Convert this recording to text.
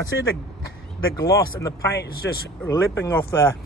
I see the gloss and the paint is just lipping off the